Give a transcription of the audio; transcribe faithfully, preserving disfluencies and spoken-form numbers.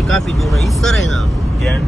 काफी दूर है, इस तरह है ना।